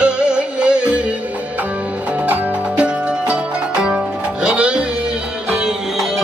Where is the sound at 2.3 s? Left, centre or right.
Centre.